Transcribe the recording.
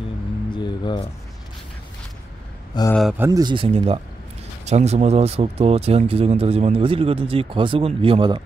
문제가 반드시 생긴다. 장소마다 속도 제한 규정은 다르지만 어디를 가든지 과속은 위험하다.